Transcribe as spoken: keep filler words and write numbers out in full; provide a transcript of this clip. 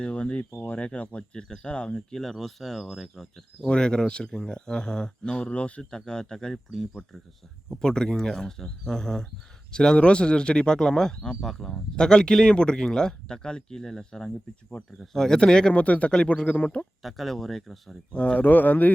இது வந்து இப்போ ஒரு ஏக்கரா வச்சிருக்கேன் சார். அவங்க கீழே ரோஸை ஒரு ஏக்கரா வச்சிருக்கேன். ஒரு ஏக்கரை வச்சுருக்கீங்க. ஆஹா. இன்னும் ஒரு ரோஸு தக்கா தக்காளி பிடுங்கி போட்டிருக்கேன் சார். போட்டிருக்கீங்க. ஆமாம் சார். ஆஹா, சரி, அந்த ரோஸ் செடி பார்க்கலாமா? ஆ, பார்க்கலாம் வாங்க சார். தக்காளி கீழேயும் போட்டிருக்கீங்களா? தக்காளி கீழே இல்லை சார், அங்கே பிச்சு போட்டிருக்கேன் சார். ஆ, எத்தனை ஏக்கர் மொத்தம் தக்காளி போட்டிருக்கிறது மட்டும்? தக்காளி ஒரு ஏக்கரா சார் இப்போ. ஆ, ரோ வந்து.